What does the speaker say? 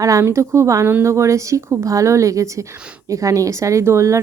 আর আমি তো খুব আনন্দ করেছি, খুব ভালো লেগেছে এখানে এসে। আর এই দোলনা।